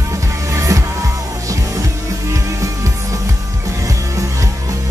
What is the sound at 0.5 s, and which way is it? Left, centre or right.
Music, right.